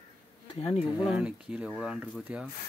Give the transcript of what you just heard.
தேனி எவ்வளோ? தேனு கீழே எவ்வளோ ஆண்டு இருக்கு பார்த்தியா?